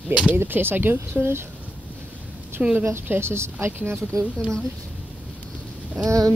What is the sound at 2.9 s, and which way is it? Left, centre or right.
A woman's voice, right.